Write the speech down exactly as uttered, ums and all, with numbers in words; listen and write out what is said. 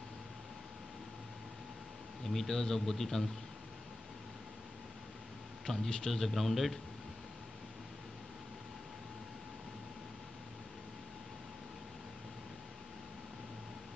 Emitters of both the trans transistors are grounded.